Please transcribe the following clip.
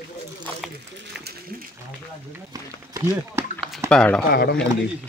ପାହାଡ଼। ପାହାଡ଼ ମନ୍ଦିର।